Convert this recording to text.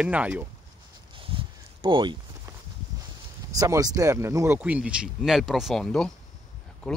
Gennaio. Poi Samuel Stern, numero 15, Nel profondo, eccolo.